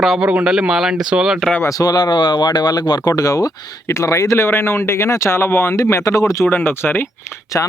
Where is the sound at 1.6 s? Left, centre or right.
Left.